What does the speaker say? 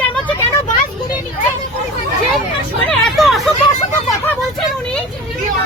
মধ্যে কেন বাস ঘুরিয়ে নিচ্ছে? মানে এত অসভ্য অসভ্য কথা বলছেন উনি।